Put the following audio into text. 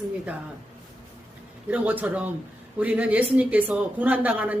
이런 것처럼 우리는 예수님께서 고난당하는